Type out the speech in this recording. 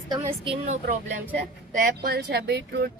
તમને સ્કિનનો પ્રોબ્લેમ છે તો એપલ છે, બીટરૂટ.